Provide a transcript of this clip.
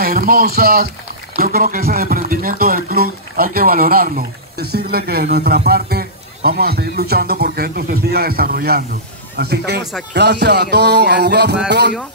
Hermosas. Yo creo que ese desprendimiento del club hay que valorarlo. Decirle que de nuestra parte vamos a seguir luchando porque esto se siga desarrollando. Así que gracias a todos, a jugar fútbol.